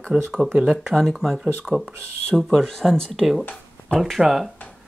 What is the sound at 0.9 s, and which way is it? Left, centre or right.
Speech, centre.